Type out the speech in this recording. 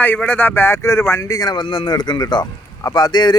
ഇവിടെ ദാ ബാക്കിലൊരു വണ്ടി ഇങ്ങനെ വന്ന് നിന്ന് എടുക്കുന്നുണ്ട് കേട്ടോ. അപ്പോൾ അത് ഒരു